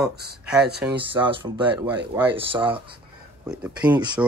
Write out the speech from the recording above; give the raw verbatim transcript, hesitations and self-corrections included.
Had changed socks from black to white, white socks with the pink shorts.